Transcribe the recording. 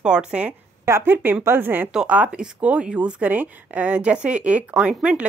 Spots हैं या फिर पिंपल्स हैं तो आप इसको यूज़ करें। जैसे एक ऑइंटमेंट।